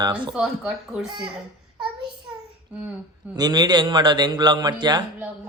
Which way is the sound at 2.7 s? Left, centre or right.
Centre.